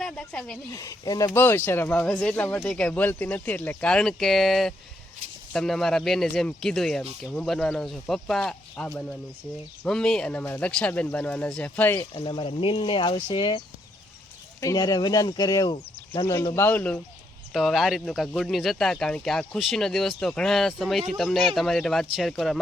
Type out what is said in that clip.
દક્ષાબેન. એને બહુ શરમ આવે છે, એટલા માટે કંઈ બોલતી નથી. એટલે કારણ કે તમને મારા બેને જેમ કીધું એમ કે હું બનવાનો છું પપ્પા, આ બનવાની છે મમ્મી અને મારા દક્ષાબેન બનવાના છે ફઈ, અને મારા નીલને આવશે એને હારે વિનાન કરે એવું નાનું નાનું બાવલું. તો હવે આ રીતનું કાંઈક ગુડ ન્યૂઝ હતા, કારણ કે આ ખુશીનો દિવસ તો ઘણા સમયથી તમને તમારી વાત શેર કરવા.